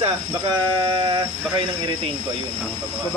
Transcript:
Baka yun ang i-retain ko, ayun.